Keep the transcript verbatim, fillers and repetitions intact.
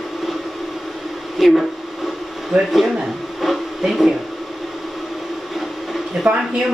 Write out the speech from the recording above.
Humor. Good human. Thank you. If I'm human.